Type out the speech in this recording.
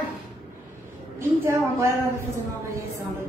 Então, agora ela vai fazer uma avaliação da